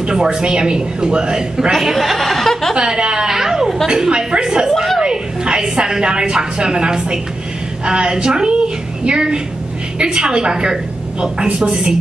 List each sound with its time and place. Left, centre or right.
0.0 s a woman's voice: right
1.7 s speech: centre
2.7 s a woman's voice: right
4.1 s a woman's voice: right
4.6 s a sound: centre
5.0 s a woman's voice: right